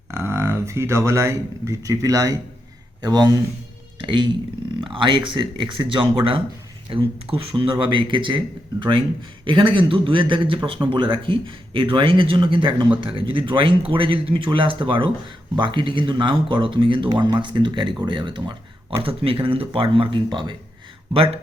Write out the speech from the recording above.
VII, VIII এবং এই I এক্সের যে অঙ্কটা একদম খুব সুন্দরভাবে এঁকেছে ড্রয়িং। এখানে কিন্তু দুইয়ের দাগের যে প্রশ্ন বলে রাখি, এই ড্রয়িংয়ের জন্য কিন্তু 1 নম্বর থাকে। যদি ড্রয়িং করে যদি তুমি চলে আসতে পারো, বাকিটি কিন্তু নাও করো, তুমি কিন্তু 1 মার্কস কিন্তু ক্যারি করে যাবে তোমার, অর্থাৎ তুমি এখানে কিন্তু পার্ট মার্কিং পাবে। বাট।